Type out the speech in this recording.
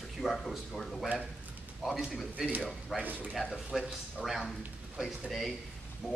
For QR codes to go to the web. Obviously with video, right? So we have the flips around the place today. More.